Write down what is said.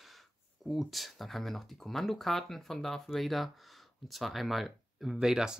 Gut, dann haben wir noch die Kommandokarten von Darth Vader. Und zwar einmal Vaders